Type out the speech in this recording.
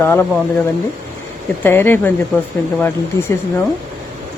చాలా బాగుంది కదండి. ఇది తయారైపోయింది పసుపు. ఇంకా వాటిని తీసేసి మేము.